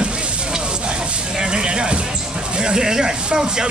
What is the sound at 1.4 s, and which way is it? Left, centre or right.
Speech, right.